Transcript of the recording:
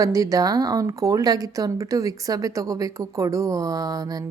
ಬಂದಿದ್ದ, ಅವ್ನು ಕೋಲ್ಡ್ ಆಗಿತ್ತು ಅಂದ್ಬಿಟ್ಟು ವಿಕ್ಸಬೆ ತೊಗೋಬೇಕು ಕೊಡು ನನಗೆ.